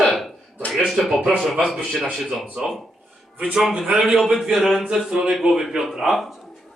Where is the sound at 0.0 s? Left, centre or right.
Centre.